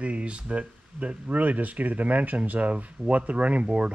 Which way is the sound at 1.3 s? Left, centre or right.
Right.